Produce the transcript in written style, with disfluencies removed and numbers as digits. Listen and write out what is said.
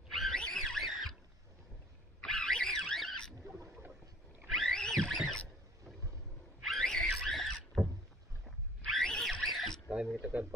Time kita kan.